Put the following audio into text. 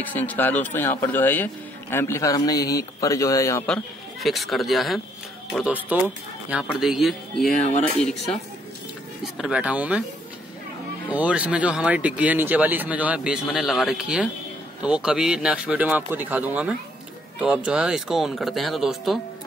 6 inch का है दोस्तों। यहाँ पर जो है ये एम्पलीफायर हमने यहीं पर जो है यहाँ पर फिक्स कर दिया है। और दोस्तों यहाँ पर देखिए ये है हमारा ई रिक्शा, इस पर बैठा हूँ मैं। और इसमें जो हमारी डिग्गी है नीचे वाली, इसमें जो है बेस मैंने लगा रखी है, तो वो कभी नेक्स्ट वीडियो में आपको दिखा दूंगा मैं। तो अब जो है इसको ऑन करते हैं। तो दोस्तों।